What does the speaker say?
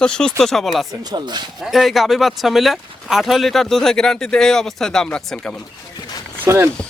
তো সুস্থ সবল আছে। ইনশাল্লাহ। এই গাভী বাচ্চা মিলে 18 লিটার দুধের গ্যারান্টি দিয়ে এই অবস্থায় দাম রাখছেন কেমন? শোনেন।